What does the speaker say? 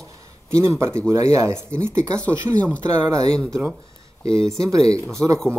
tienen particularidades. En este caso yo les voy a mostrar ahora adentro. Siempre nosotros como